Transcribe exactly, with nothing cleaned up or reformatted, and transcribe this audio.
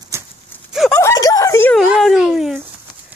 Oh my god, you.